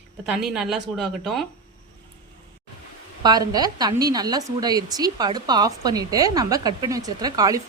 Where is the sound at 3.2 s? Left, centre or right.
Centre.